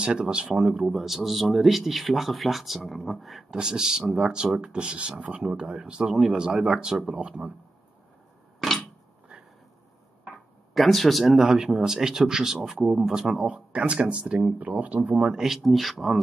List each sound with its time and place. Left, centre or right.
0.0 s speech: centre
0.8 s speech: centre
3.4 s speech: centre
9.3 s a sound: centre
10.7 s speech: centre
13.4 s speech: right
14.6 s speech: right
15.2 s speech: centre